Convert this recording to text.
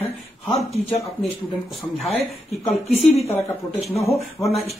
हर teacher अपने student को समझाए कि कल किसी भी तरह का प्रोटेस्ट न हो, वरना।